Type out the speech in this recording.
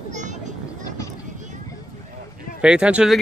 Pay attention to the